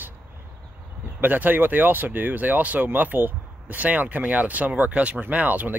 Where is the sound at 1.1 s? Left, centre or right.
Right.